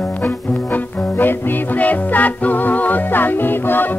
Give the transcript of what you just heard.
Les dices a tus amigos.